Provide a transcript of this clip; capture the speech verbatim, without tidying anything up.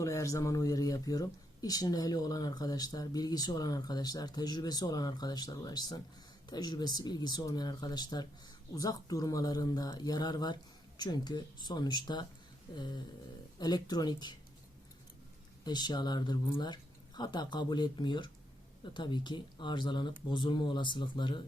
Her zaman uyarı yapıyorum. İşin ehli olan arkadaşlar, bilgisi olan arkadaşlar, tecrübesi olan arkadaşlar uğraşsın. Tecrübesi, bilgisi olmayan arkadaşlar uzak durmalarında yarar var. Çünkü sonuçta e, elektronik eşyalardır bunlar. Hata kabul etmiyor. Ve tabii ki arızalanıp bozulma olasılıkları.